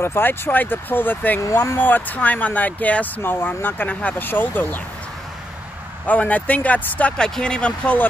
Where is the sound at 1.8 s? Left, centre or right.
Left.